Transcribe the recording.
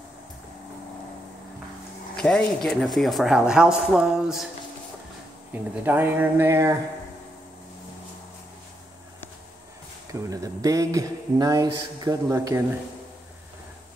Okay, getting a feel for how the house flows. Into the dining room there. Go into the big, nice, good-looking